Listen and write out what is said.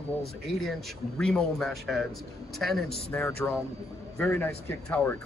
8-inch Remo mesh heads, 10-inch snare drum, very nice kick tower.